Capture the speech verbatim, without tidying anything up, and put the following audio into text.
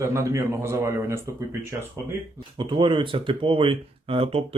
Надмірного завалювання стопи під час ходи утворюється типовий тобто.